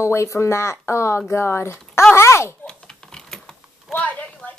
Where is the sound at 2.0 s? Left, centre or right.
Left.